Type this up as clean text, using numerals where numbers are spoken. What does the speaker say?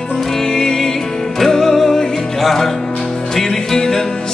Me, will ye gang to the heathen?